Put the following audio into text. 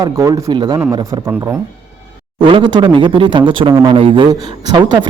Gold ஃபீல்டை தான் நம்ம ரெஃபர் பண்ணுறோம். உலகத்தோட மிகப்பெரிய தங்கச் சுரங்கமான இது சவுத்.